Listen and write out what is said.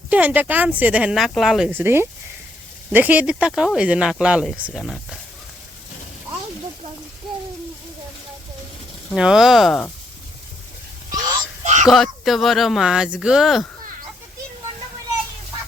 এটা কানছে দেখেন, নাক লাল হয়ে গেছে। দেখি দেখি এদিক তাকাও, এই যে নাক লাল হয়ে গেছে নাক। ও কত বড় মাছ গো।